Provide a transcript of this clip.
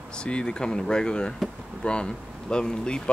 See, they come in the regular LeBron 11 Elite.